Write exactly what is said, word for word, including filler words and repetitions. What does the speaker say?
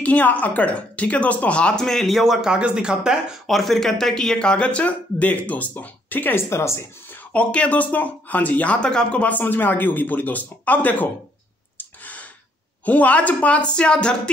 किया अकड़, ठीक है दोस्तों, हाथ में लिया हुआ कागज दिखाता है और फिर कहता है कि ये कागज देख दोस्तों, ठीक है, इस तरह से। ओके दोस्तों, हाँ जी, यहां तक आपको बात समझ में आ गई होगी पूरी दोस्तों। अब देखो, हूं आज पातशाह धरती।